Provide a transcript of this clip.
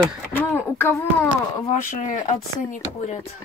Ну, у кого ваши отцы не курят?